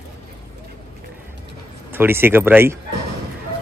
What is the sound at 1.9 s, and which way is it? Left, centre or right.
Speech, centre.